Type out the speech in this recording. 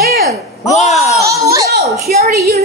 Wow. Oh, no, she already used.